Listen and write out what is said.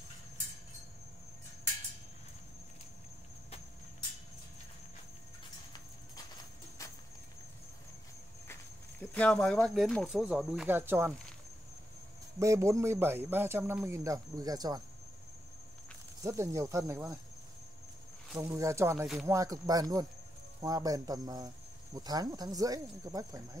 Tiếp theo mời các bác đến một số giỏ đùi gà tròn B47 350.000 đồng, đùi gà tròn. Rất là nhiều thân này các bác này. Dòng đùi gà tròn này thì hoa cực bền luôn. Hoa bền tầm một tháng, một tháng rưỡi các bác thoải mái.